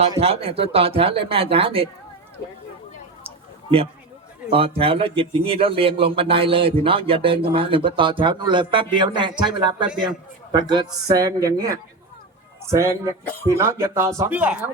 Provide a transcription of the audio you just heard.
ต่อแถวเนี่ย ตัวต่อแถวเลยแม่จ๋าเนี่ย เนี่ย ต่อแถวแล้วหยิบอย่างนี้แล้วเรียงลงบันไดเลย พี่น้องอย่าเดินเข้ามาเนี่ย ไปต่อแถวนู่นเลย แป๊บเดียวแน่ ใช้เวลาแป๊บเดียว ถ้าเกิดแซงอย่างเงี้ย แซงเนี่ย พี่น้องอย่าต่อสองแถว